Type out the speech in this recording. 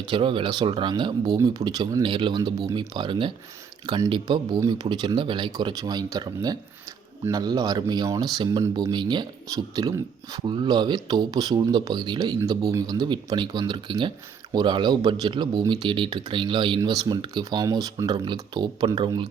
லட்ச ரூபா விலை சொல்கிறாங்க. பூமி பிடிச்சவங்க நேரில் வந்து பூமி பாருங்கள். கண்டிப்பாக பூமி பிடிச்சிருந்தா விலை குறைச்சி வாங்கி தரோங்க. நல்ல அருமையான செம்மண் பூமிங்க. சுற்றிலும் ஃபுல்லாகவே தோப்பு சூழ்ந்த பகுதியில் இந்த பூமி வந்து விற்பனைக்கு வந்திருக்குங்க. ஒரு அளவு பட்ஜெட்டில் பூமி தேடிட்டு இருக்கிறீங்களா? இன்வெஸ்ட்மெண்ட்டுக்கு, ஃபார்ம் ஹவுஸ் பண்ணுறவங்களுக்கு, தோப்பு பண்ணுறவங்களுக்கு.